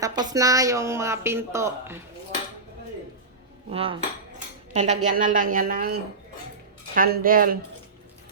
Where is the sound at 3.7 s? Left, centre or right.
Centre.